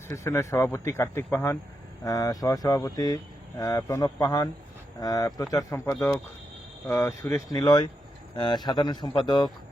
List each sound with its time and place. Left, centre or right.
0.1 s speech: centre